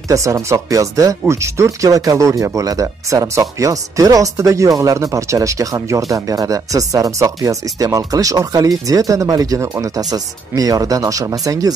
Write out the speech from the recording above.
Bitta sarimsoq piyozda 3-4 kilokaloriya bo'ladi. Sarimsoq piyoz teri ostidagi yog'larni parchalashga ham yordam beradi. Siz sarimsoq piyoz iste'mol qilish orqali dieta nimaligini unutasiz. Me'yoridan oshirmasangiz.